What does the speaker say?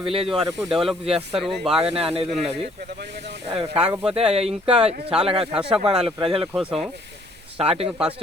Village వరకు develop చేస్తారు బాగానే అనేది ఉన్నది. కాకపోతే ఇంకా చాలా కష్టపడాలి ప్రజల కోసం. Starting first.